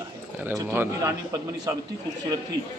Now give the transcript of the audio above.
अरे बहुत की रानी पद्मिनी सावित्री खूबसूरत थी।